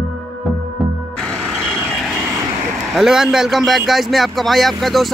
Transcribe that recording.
Hello and welcome back guys, मैं आपका भाई आपका दोस्त।